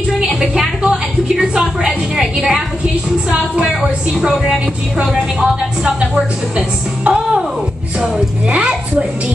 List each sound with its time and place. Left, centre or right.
0.4 s music: centre
1.4 s a sound: centre
3.3 s a woman's voice: centre
8.5 s speech: right